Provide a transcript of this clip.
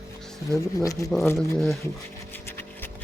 Srebrna chyba, ale nie chyba.